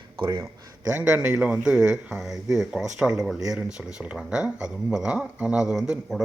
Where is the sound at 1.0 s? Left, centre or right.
Centre.